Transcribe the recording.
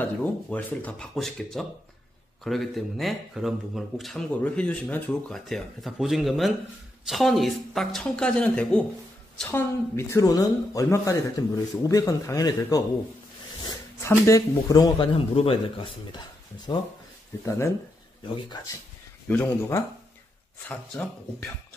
마찬가지로 월세를 더 받고 싶겠죠? 그렇기 때문에 그런 부분을 꼭 참고를 해주시면 좋을 것 같아요. 그래서 보증금은 1000, 딱 1000까지는 되고 1000 밑으로는 얼마까지 될지 모르겠어요. 500은 당연히 될 거고 300 뭐 그런 것까지 한번 물어봐야 될 것 같습니다. 그래서 일단은 여기까지. 요 정도가 4.5평.